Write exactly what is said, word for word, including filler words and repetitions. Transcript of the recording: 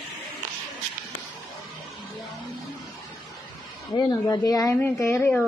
Ayun, ang gagayahin mo yun, Kyrie, oh.